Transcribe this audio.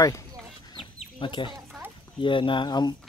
Okay. Yeah, nah, I'm.